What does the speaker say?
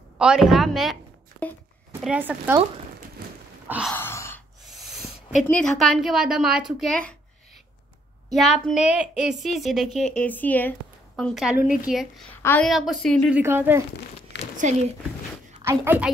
और यहाँ मैं रह सकता हूँ। इतनी थकान के बाद हम आ चुके हैं यहाँ अपने एसी। ये देखिए एसी है, पंख चालू नहीं किए। आगे आपको सीनरी दिखाते हैं, चलिए। आई आई आई।